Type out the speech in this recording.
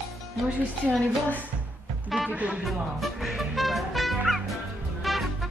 Moi, je suis un boss. Depuis qu'on dehors.